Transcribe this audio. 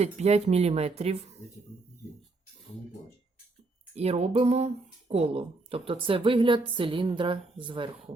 5 мм. І робимо коло. Тобто це вигляд циліндра зверху.